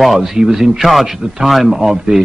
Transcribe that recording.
He was in charge at the time of the